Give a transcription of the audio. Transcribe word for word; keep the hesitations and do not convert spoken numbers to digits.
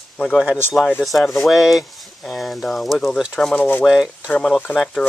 I'm gonna go ahead and slide this out of the way and uh, wiggle this terminal away, terminal connector.